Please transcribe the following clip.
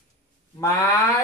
Mais.